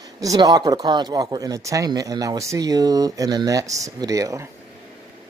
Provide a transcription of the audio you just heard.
This has been Awkward Occurrence, Awkward Entertainment, and I will see you in the next video.